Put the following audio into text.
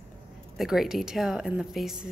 The great detail in the faces.